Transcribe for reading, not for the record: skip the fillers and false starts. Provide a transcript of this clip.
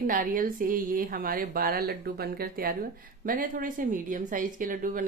नारियल से ये हमारे 12 लड्डू बनकर तैयार हुए। मैंने थोड़े से मीडियम साइज के लड्डू बनाए।